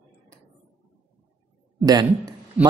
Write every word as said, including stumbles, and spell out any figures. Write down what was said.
Then